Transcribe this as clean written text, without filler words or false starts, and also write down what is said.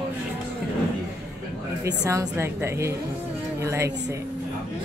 If it sounds like that, he likes it.